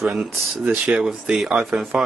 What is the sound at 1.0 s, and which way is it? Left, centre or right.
Speech, centre.